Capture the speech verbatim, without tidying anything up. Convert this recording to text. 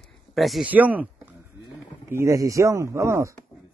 Precisión y decisión. Vámonos.